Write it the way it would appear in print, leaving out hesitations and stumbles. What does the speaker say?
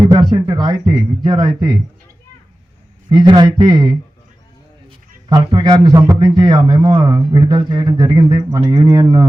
50% రాయితీ, విద్యా రాయితీ, ఫీజు రాయితీ కలెక్టర్ గారిని సంప్రదించి ఆ మెమో విడుదల చేయడం జరిగింది మన యూనియన్.